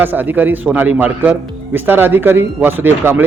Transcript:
अधिकारी सोनाली माडकर, विस्तार अधिकारी वासुदेव कांबळे.